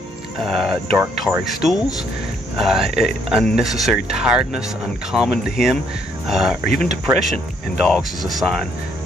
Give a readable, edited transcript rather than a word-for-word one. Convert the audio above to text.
Dark tarry stools, unnecessary tiredness uncommon to him, or even depression in dogs is a sign.